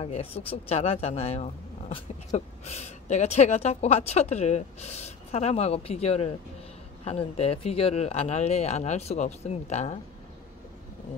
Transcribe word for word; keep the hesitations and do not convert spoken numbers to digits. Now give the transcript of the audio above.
쑥쑥 자라잖아요. 내가 제가 자꾸 화초들을 사람하고 비교를 하는데 비교를 안 할래 안 할 수가 없습니다.